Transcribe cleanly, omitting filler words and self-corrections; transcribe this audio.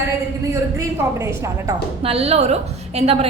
ചെയ്തിരിക്കുന്ന ഈ ഒരു ഗ്രീൻ കോമ്പിനേഷൻ ആണ് കേട്ടോ. നല്ലൊരു എന്താ പറയുക.